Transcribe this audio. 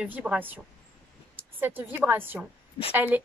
Vibration. Cette vibration, elle est